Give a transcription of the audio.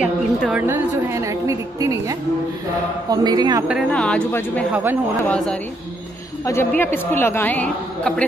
Internal जो है anatomy दिखती नहीं है। और मेरे यहाँ पर है ना आजू बाजू में हवन हो रहा, आवाज़ आ रही है। और जब भी आप इसको लगाएं कपड़े।